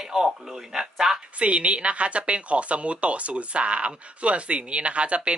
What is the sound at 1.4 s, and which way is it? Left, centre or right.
Speech, right.